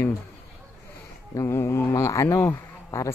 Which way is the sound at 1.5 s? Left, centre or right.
Left.